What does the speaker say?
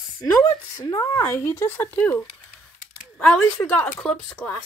No, it's not. He just said 2. At least we got Eclipse Glass.